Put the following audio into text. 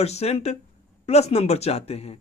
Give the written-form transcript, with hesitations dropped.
Plus number चाहते हैं।